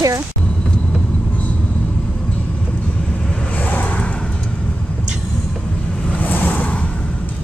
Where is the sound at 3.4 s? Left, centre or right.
Left.